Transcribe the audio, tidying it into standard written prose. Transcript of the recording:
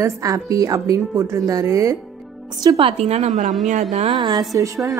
Happy அப்படின்னு போட்டிருந்தாரு. Next பார்த்தீங்கன்னா நம்ம ரம்யா தான். As usual.